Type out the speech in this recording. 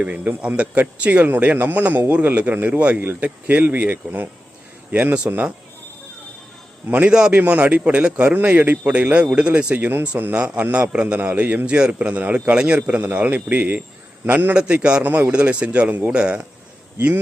வேண்டும். அந்த கட்சிகளினுடைய நம்ம நம்ம ஊர்களில் இருக்கிற நிர்வாகிகள்கிட்ட கேள்வி கேட்கணும். ஏன்னு சொன்னால் மனிதாபிமான அடிப்படையில், கருணை அடிப்படையில் விடுதலை செய்யணும்னு சொன்னால் அண்ணா பிறந்த நாள், எம்ஜிஆர் பிறந்த நாள், கலைஞர் பிறந்த நாள்னு இப்படி நன்னடத்தை காரணமாக விடுதலை செஞ்சாலும் கூட.